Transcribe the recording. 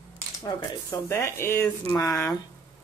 Okay, so that is my